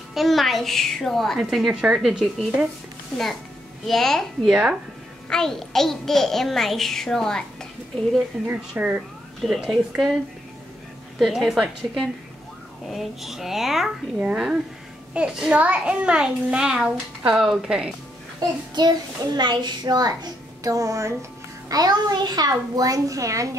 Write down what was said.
In my shirt. It's in your shirt. Did you eat it? No. Yeah? Yeah? I ate it in my shirt. You ate it in your shirt. Did it taste good? Did it taste like chicken? Yeah. Yeah? It's not in my mouth. Oh, okay. It's just in my shirt, Dawn. I only have one hand.